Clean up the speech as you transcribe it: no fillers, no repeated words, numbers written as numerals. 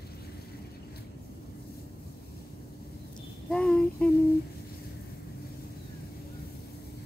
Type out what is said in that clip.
Bye, honey.